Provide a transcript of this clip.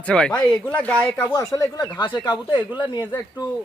আচ্ছা ভাই। ভাই এগুলা গায়ে কাবু, আসলে এগুলা ঘাসে কাবু, তো এগুলা নিয়ে যে একটু।